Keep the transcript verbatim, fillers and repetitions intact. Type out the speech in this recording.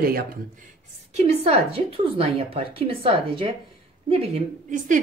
Yapın. Kimi sadece tuzla yapar, kimi sadece ne bileyim istediği.